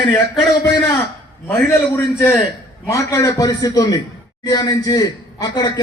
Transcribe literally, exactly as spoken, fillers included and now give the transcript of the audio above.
నేను ఎక్కడికి పోయినా మహిళల గురించే మాట్లాడే పరిస్థితి ఉంది. ఇండియా నుంచి అక్కడ.